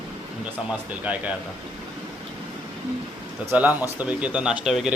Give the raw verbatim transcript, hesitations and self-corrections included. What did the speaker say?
म्हणजे समजतील काय काय आता. तर चला, मस्तपैकी आता नाश्ता वगैरे.